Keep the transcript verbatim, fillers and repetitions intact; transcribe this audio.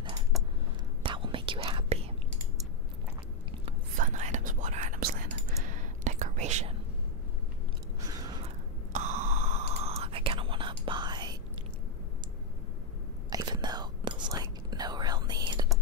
That will make you happy. Fun items, water items, land decoration. Uh, I kind of want to buy, even though there's like no real need.